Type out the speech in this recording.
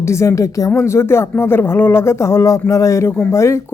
ডিজাইনটা কেমন। যদি আপনাদের ভালো লাগে তাহলে আপনারা এরকম বাড়ি।